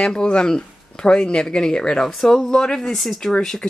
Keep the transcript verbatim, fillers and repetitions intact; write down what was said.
Samples I'm probably never going to get rid of. So a lot of this is Jerusha.